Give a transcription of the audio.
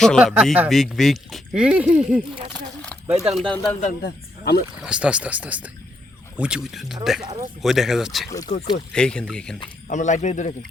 Big big big. ভাই দাঁড়ান দাঁড়ান দাঁড়ান দাঁড়ান দাঁড়ান। আমরা আস্তে আস্তে আস্তে আস্তে। ওই যে, ওই দেখ, ওই দেখা যাচ্ছে। কই কই? এইখান দিয়ে, এইখান দিয়ে। আমরা লাইট মেরে ধরে রাখেন।